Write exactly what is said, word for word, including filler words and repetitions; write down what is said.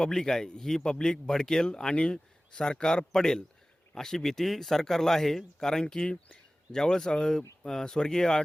Public आहे ही public भडकेल आणि सरकार पडेल अशी भीती सरकारला आहे. कारण की ज्यावेळेस अ, अ, स्वर्गीय.